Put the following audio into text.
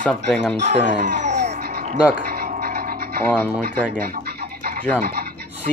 Something I'm shouldn't. Look. Hold on, let me try again. Jump.